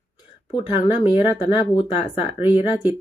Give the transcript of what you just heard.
Buddhaṃ name ratanabhūtasarīracittaṃ.